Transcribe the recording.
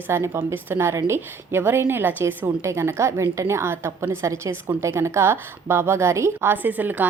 పంపిస్తున్నారండి. ఎవరైనా ఇలా చేసి ఉంటే గనక వెంటనే ఆ తప్పుని సరిచేసుకుంటే గనక బాబాగారి ఆశీస్సులు.